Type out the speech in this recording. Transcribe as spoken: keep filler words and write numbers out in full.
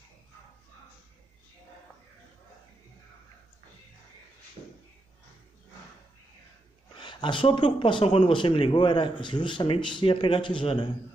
A sua preocupação quando você me ligou era justamente se ia pegar tesoura, né?